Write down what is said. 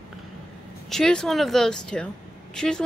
Choose one of those two. Choose